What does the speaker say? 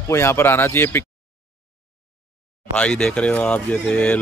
आपको यहाँ पर आना चाहिए। भाई देख रहे हो आप, जैसे।